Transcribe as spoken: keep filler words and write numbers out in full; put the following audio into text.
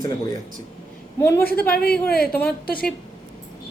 পড়ে যাচ্ছি। মন বসাতে পারবে কি করে? তোমার তো সেই।